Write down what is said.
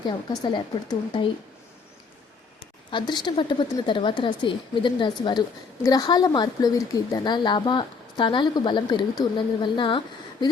అవకాశాలు ఏర్పడుతూ ఉంటాయి. అదృష్టం పట్టబోతున్న తర్వాత రాశి మిథున రాశి వారు. గ్రహాల మార్పులో వీరికి ధన లాభ స్థానాలకు బలం పెరుగుతూ ఉన్నందువలన.